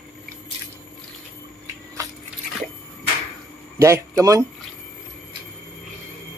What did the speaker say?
Day, come on.